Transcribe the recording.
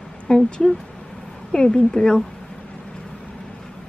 Aren't you? You're a big girl.